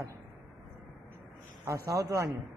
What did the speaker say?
Hasta otro año.